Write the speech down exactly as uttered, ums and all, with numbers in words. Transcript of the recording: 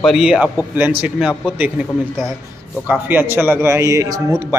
पर ये आपको प्लेन सीट में आपको देखने को मिलता है। तो काफ़ी अच्छा लग रहा है ये स्मूथ।